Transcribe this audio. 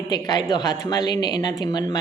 રીતે કાયદો હાથમાં લઈને એનાથી મનમાં.